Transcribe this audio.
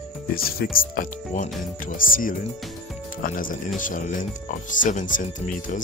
is fixed at one end to a ceiling and has an initial length of 7 cm.